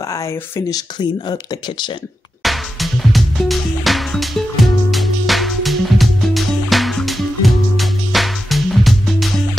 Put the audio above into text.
I finish clean up the kitchen.